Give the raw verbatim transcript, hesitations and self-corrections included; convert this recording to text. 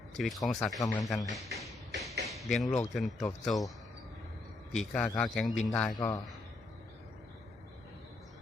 ชีวิตของสัตว์ก็เหมือนกันครับ เลี้ยงโลกจนเติบโต ปีกกล้าขาแข็งบินได้ก็